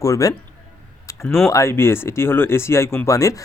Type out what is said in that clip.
করবেন no IBS, এটি হলো এসিআই কোম্পানির।